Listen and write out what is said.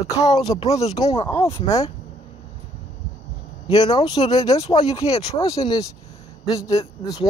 The cause of brothers going off, man. You know, so that's why you can't trust in this.